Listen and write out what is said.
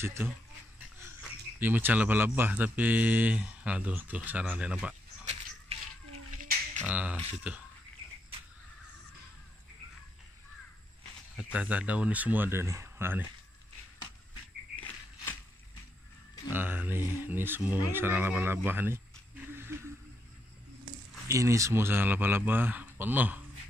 Situ. Dia macam labah-labah tapi ha, tu sarang dia nampak. Ha, situ. Atas-atas daun ni semua ada ni. Ha ni. Ha ni semua sarang labah-labah ni. Ini semua sarang labah-labah penuh.